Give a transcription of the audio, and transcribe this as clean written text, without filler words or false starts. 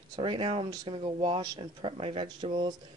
So right now I'm just going to go wash and prep my vegetables.